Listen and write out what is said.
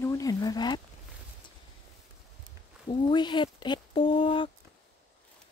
นู่นเห็นแวบๆ อุ้ยเห็ดปวก